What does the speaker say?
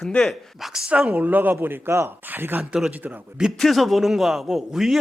근데 막상 올라가 보니까 다리가 안 떨어지더라고요. 밑에서 보는 거하고 위에.